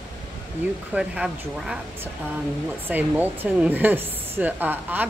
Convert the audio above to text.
You could have dropped, let's say, molten